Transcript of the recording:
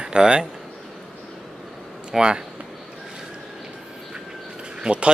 Đấy. Hoa. Một thân.